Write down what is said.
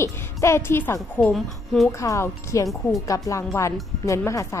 ແຕ່ທີ່ສັງຄົມຮູ້ຂ່າວຄຽງຄູ່ກັບລາງວັນເງິນມະຫາສາ